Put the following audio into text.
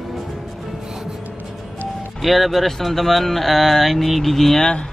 Ya udah beres teman-teman, ini giginya.